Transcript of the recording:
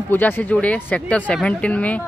पूजा से जुड़े सेक्टर 17 में।